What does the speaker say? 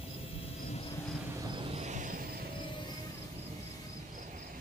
(no speech)